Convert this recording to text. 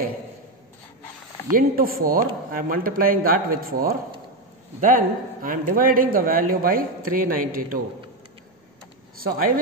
Into 4, I am multiplying that with 4. Then I am dividing the value by 392. So I